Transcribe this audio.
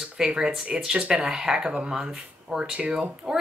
Favorites. It's just been a heck of a month or two or